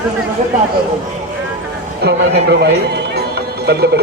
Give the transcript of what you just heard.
സെന്ററുമായി ബന്ധപ്പെടുക.